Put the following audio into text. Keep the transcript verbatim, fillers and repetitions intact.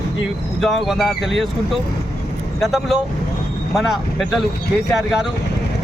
ఈ ఉద్యమ వందనాలు తెలియజేసుకుంటూ, గతంలో మన పెద్దలు కేసీఆర్ గారు.